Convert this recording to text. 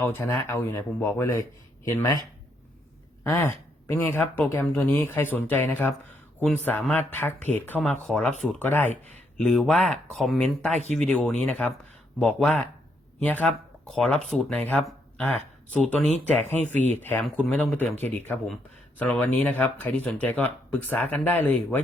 เอาชนะเอาอยู่ไหนผมบอกไว้เลย เห็นไหม เป็นไงครับ โปรแกรมตัวนี้ใครสนใจนะครับ คุณสามารถทักเพจเข้ามาขอรับสูตรก็ได้ หรือว่าคอมเมนต์ใต้คลิปวิดีโอนี้นะครับ บอกว่าเฮียครับ ขอรับสูตรหน่อยครับ สูตรตัวนี้แจกให้ฟรี แถมคุณไม่ต้องไปเติมเครดิตครับผมสำหรับวันนี้นะครับ ใครที่สนใจก็ปรึกษากันได้เลยไว้